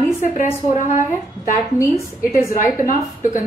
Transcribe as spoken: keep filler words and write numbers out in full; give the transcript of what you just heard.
से प्रेस हो रहा है, that means it is ripe enough to.